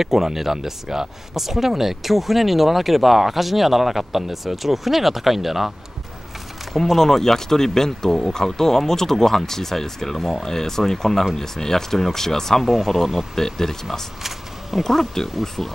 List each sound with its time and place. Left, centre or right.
0.0 s speech: centre
6.7 s speech: centre
12.8 s speech: centre
13.4 s speech: centre
14.8 s speech: centre